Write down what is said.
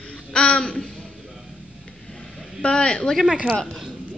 But look at my cup.